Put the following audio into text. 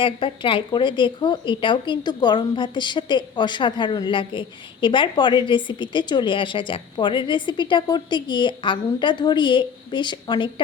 একবার ট্রাই করে দেখো, এটাও কিন্তু গরম ভাতের সাথে অসাধারণ লাগে। এবার পরের রেসিপিতে চলে আসা যাক। পরের রেসিপিটা করতে গিয়ে আগুনটা ধরিয়ে বেশ অনেকটা।